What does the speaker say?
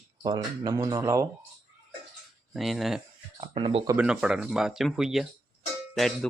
નમૂનો લાવો. એને આપણને બહુ ખબર ન પડે. બા ચેમ સુઈ ગયા? લાઈટ.